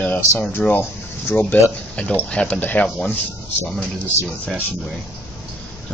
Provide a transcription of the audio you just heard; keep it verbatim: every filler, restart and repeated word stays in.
Uh, center drill drill bit. I don't happen to have one, so I'm going to do this the old-fashioned way.